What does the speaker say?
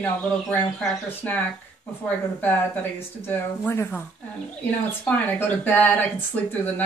Little graham cracker snack before I go to bed that I used to do. Wonderful. And, it's fine. I go to bed. I can sleep through the night.